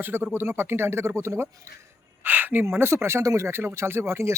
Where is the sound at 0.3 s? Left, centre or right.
Right.